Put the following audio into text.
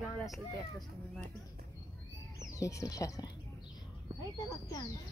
No la salté a los animales. Sí, ya sé. Ahí está Bastián.